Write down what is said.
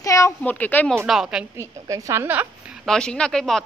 Theo một cái cây màu đỏ cánh xoắn nữa, đó chính là cây bò.